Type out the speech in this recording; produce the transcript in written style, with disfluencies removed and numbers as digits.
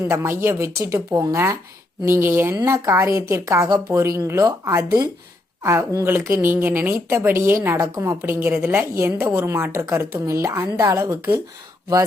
இந்த மையை வச்சுட்டு போங்க. நீங்கள் என்ன காரியத்திற்காக போறீங்களோ அது உங்களுக்கு நீங்கள் நினைத்தபடியே நடக்கும் அப்படிங்கிறதுல எந்த ஒரு மாற்று கருத்தும் இல்லை. அந்த அளவுக்கு.